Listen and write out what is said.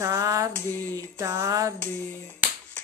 Tardi, tardi.